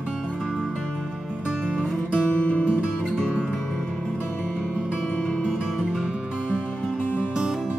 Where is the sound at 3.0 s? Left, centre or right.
Centre.